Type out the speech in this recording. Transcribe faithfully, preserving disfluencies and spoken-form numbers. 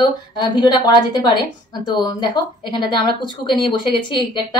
ভিডিওটা করা যেতে পারে। তো দেখো এখানটাতে আমরা পুচকুকে নিয়ে বসে গেছি একটা।